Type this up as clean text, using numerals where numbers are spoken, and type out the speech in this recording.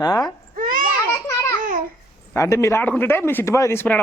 అంటే మీరు ఆడుకుంటుంటే మీ చిట్టిబాబు తీసుకున్నాడు.